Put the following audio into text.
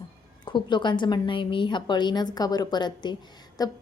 खूप लोकांचं म्हणणं आहे मी ह्या पळीनंच का बरं परतते, तर.